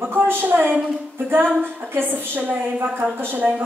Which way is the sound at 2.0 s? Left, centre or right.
Right.